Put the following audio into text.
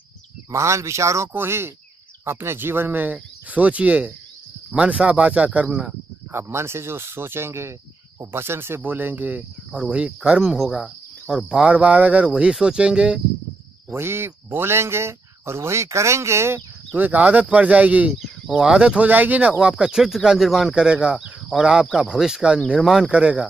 महान विचारों को ही अपने जीवन में सोचिए। मनसा वाचा कर्मणा, आप मन से जो सोचेंगे वो वचन से बोलेंगे और वही कर्म होगा। और बार बार अगर वही सोचेंगे, वही बोलेंगे और वही करेंगे तो एक आदत पड़ जाएगी। वो आदत हो जाएगी ना, वो आपका चरित्र का निर्माण करेगा और आपका भविष्य का निर्माण करेगा।